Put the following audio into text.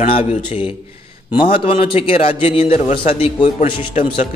જણાવ્યું છે. મહત્વનું છે કે રાજ્યની અંદર વરસાદની કોઈપણ સિસ્ટમ સક્રિય.